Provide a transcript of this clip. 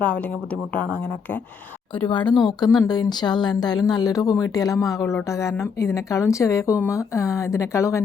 Travelling ബുദ്ധിമുട്ടാണ്. അങ്ങനെയൊക്കെ ഒരുപാട് നോക്കുന്നുണ്ട്. ഇൻഷാ അല്ലാ എന്തായാലും നല്ലൊരു റൂം കിട്ടിയാലേ മാറുള്ളൂ കേട്ടോ. കാരണം ഇതിനേക്കാളും ചെറിയ റൂം, ഇതിനേക്കാളും.